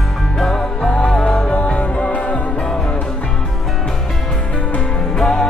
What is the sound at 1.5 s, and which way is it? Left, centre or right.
Music, left.